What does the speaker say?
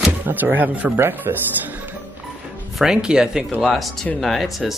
That's what we're having for breakfast. Frankie, I think the last two nights has